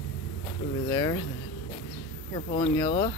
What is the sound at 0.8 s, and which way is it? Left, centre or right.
Speech, centre.